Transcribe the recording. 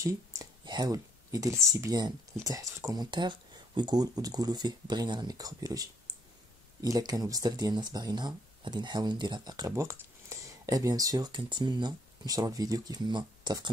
يحاول يدير الاستبيان لتحت في ال commentaire ويقول وتقولوا فيه بغينا la microbiologie. الا كانوا بزاف ديال الناس باغينها غادي نحاول نديرها في أقرب وقت. Et bien sûr كنتمنى تنشروا الفيديو كيف ما اتفقنا.